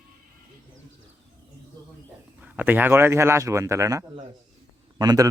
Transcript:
आता ह्या गोळ्यात ह्या लास्ट बनताला ना, मग नंतर.